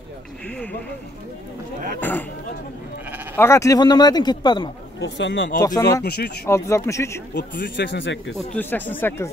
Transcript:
Ag'a, telefon nomerini ayting, ketmadimi? 90dan 663 663 33 88. 33 88.